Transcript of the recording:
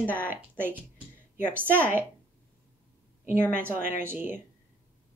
That, like, you're upset in your mental energy.